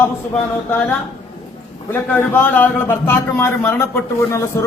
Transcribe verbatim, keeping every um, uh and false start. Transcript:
സുബ്ഹാനഹു വ തആല ഇതിലൊക്കെ ഒരുപാട് ആളുകൾ ഭർത്താക്കന്മാർ മരണപ്പെട്ടു എന്നുള്ള.